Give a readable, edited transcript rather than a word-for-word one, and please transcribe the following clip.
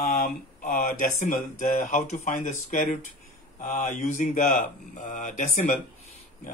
decimal, how to find the square root using the decimal.